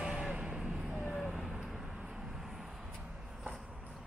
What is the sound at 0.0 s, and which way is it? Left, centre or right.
Vehicle, right.